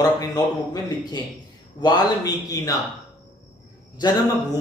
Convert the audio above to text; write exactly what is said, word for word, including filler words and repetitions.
और अपनी नोटबुक में लिखें, वाल्मीकिना जन्मभूमि।